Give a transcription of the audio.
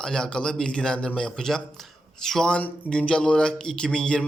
Alakalı bilgilendirme yapacağım. Şu an güncel olarak 2020.